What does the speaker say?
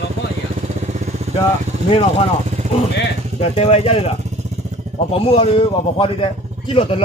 ဒီးမ့ၢ်လီၤခွါနီၤ, ဒီးတဲဝဲယၤလံဒီး, ပှၤပိာ်မုၣ်အီၤဒီး ပှၤပိာ်ခွါဒ်တဲ, စံၣ်လီၤတလ